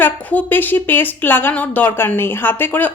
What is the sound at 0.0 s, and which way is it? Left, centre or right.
A woman's voice, left.